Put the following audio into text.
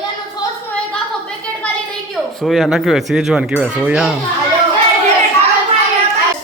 સોસનો એક આખો પેકેટ ખાલી થઈ ગયો. સોયા ના કહેવાય, સેજવાન કહેવાય, સોયા.